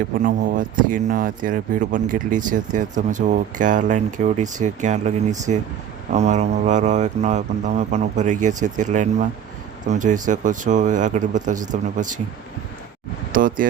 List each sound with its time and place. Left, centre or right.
0.2 s speech: right
13.3 s speech: right